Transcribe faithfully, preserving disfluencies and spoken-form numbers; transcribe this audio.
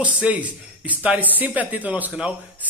Vocês estarem sempre atentos ao nosso canal.